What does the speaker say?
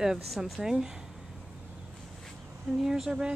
Of something. And here's our